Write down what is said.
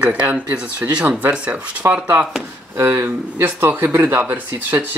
560, wersja już czwarta. Jest to hybryda wersji trzeciej.